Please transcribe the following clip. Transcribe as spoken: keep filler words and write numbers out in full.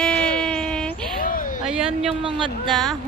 Ayan yung mga dahon.